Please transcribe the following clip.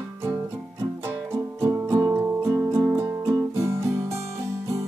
(no speech)